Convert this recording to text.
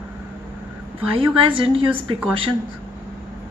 Why you guys didn't use precautions?